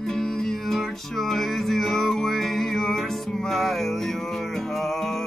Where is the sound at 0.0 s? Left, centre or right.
Centre.